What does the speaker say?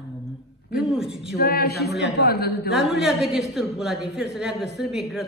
Eu nu știu ce om ăsta nu leagă. Dar nu leagă de stâlpul ăla de fier, se leagă sârme.